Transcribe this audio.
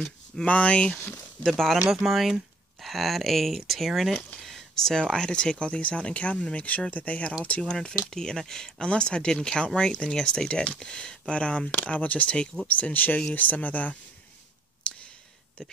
The bottom of mine had a tear in it, so I had to take all these out and count them to make sure that they had all 250. And unless I didn't count right, then yes, they did. But I will just take, whoops, and show you some of the